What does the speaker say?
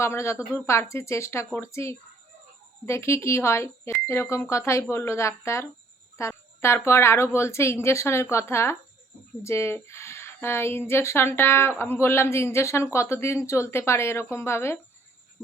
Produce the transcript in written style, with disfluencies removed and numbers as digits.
আমরা যতদূর পারছি চেষ্টা করছি, দেখি কি হয়, এরকম কথাই বলল ডাক্তার। তারপর আরও বলছে ইঞ্জেকশনের কথা, যে ইঞ্জেকশনটা আমি বললাম যে ইঞ্জেকশন কতদিন চলতে পারে এরকমভাবে।